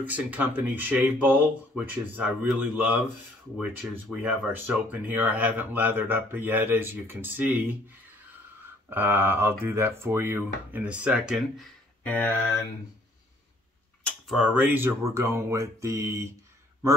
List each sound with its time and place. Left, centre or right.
0.0 s speech: centre
3.5 s speech: centre
8.9 s speech: centre
14.0 s speech: centre